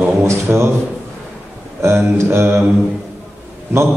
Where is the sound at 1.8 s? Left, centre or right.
Right.